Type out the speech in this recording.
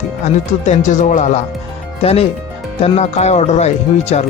आणि तो त्यांच्याजवळ आला. त्याने त्यांना काय ऑर्डर आहे हे विचारलं.